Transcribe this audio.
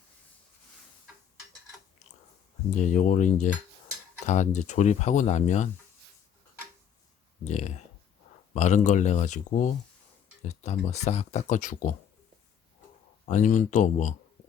이제 요거를 이제 다 이제 조립하고 나면 이제 마른 걸레 가지고 또 한번 싹 닦아주고, 아니면 또 뭐.